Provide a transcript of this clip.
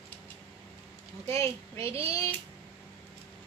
Okay, ready?